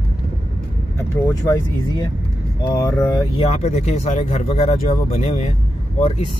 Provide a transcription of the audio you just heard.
Approach wise easy है। और यहाँ पे देखें सारे घर वगैरह जो है वो बने हुए हैं और इस।